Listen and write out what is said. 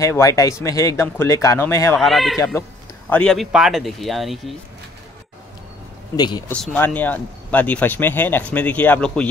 है, white ice में है, एकदम खुले कानों में है वगैरह देखिए आप लोग। और ये अभी पार्ट है देखिए, यानी कि देखिए उस्मानाबादी फर्स्ट में है। नेक्स्ट में देखिए आप लोग को।